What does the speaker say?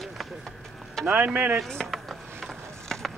9 minutes.